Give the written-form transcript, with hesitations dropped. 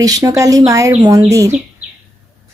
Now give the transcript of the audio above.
কৃষ্ণকালী মায়ের মন্দির।